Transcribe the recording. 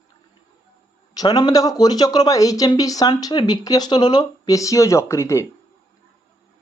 6 নম্বর দেখো, কোরিচক্র বা HMP শান্টের বিক্রিয়াস্থল হলো পেশীয় যকৃতে।